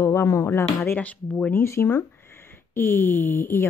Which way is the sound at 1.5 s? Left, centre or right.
Left.